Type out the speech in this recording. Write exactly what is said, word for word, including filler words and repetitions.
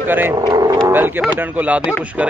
करें, बेल के बटन को लाजमी पुश करें।